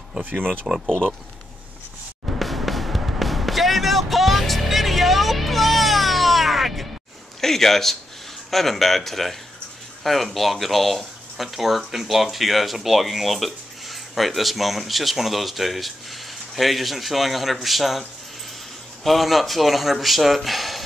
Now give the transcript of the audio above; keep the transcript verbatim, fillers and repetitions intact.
A few minutes when I pulled up. J-Ville Punk's Video Blog! Hey guys, I've been bad today. I haven't blogged at all. Went to work, didn't blog to you guys. I'm blogging a little bit right this moment. It's just one of those days. Paige isn't feeling a hundred percent. I'm not feeling a hundred percent.